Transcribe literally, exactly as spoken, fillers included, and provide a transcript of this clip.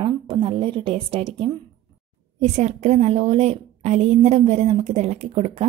അപ്പോൾ നല്ലൊരു ടേസ്റ്റായിരിക്കും. ഈ ശർക്കര നല്ലപോലെ അലിയുന്നിടം വരെ നമുക്കിത് ഇളക്കി കൊടുക്കാം.